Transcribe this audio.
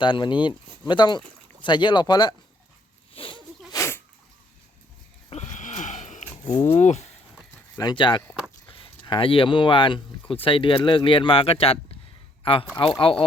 ตันวันนี้ไม่ต้องใส่เยอะหรอกพอละ โอ้ หลังจาก หาเหยื่อเมื่อวานขุดไส้เดือนเลิกเรียนมาก็จัด เอา